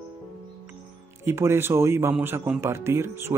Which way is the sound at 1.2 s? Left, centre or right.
Centre.